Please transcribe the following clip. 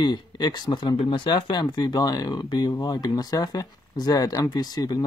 X مثلا بالمسافة، M V B Y بالمسافة، زائد M V C.